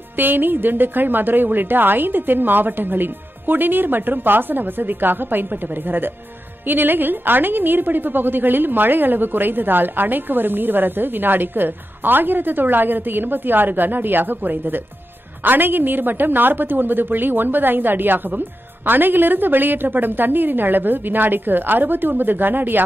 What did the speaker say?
தேனி, திண்டுக்கல், மதுரை உள்ளிட்ட 5 தென் மாவட்டங்களின் குடிநீர் மற்றும் பாசன வசதிக்காக பயன்பட்டு வருகிறது. இந்நிலையில் அணையின் நீர்பிடிப்பு பகுதிகளில் மழை அளவு குறைந்ததால் அணைக்கு வரும் நீர்வரத்து வினாடிக்கு 1986 கன அடியாக குறைந்தது. அணையின் நீர்மட்டம் 49.95 அடியாகவும் அணையிலிருந்து வெளியேற்றப்படும் தண்ணீரின் அளவு வினாடிக்கு 69 கன அடியாக.